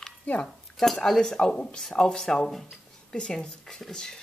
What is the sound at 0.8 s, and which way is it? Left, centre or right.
Speech, centre.